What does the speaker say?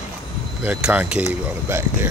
That concave on the back there.